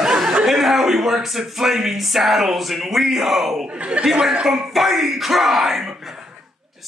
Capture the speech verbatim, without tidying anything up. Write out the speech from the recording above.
And now he works at Flaming Saddles in WeHo. He went from fighting crime to